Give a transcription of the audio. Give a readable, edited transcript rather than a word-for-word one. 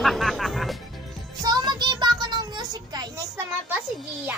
So, mag-iba ako ng music, guys. Next naman po si Gia.